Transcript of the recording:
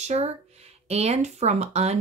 And from